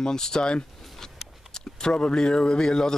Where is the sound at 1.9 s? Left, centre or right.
Left.